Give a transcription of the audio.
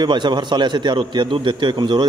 भाई साहब हर साल ऐसे तैयार होती है, दूध देते हुए कमज़ोर हो।